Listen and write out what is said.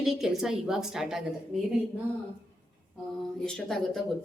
ಇಲ್ಲಿ ಕೆಲಸ ಇವಾಗ ಸ್ಟಾರ್ಟ್ ಆಗುತ್ತೆ. ಮೇ ಬಿ ಇನ್ನ ಎಷ್ಟೊತ್ತಾಗುತ್ತೋ ಗೊತ್ತಿಲ್ಲ.